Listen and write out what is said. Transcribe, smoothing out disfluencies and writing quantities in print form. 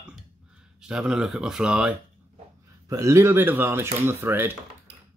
Just having a look at my fly. Put a little bit of varnish on the thread.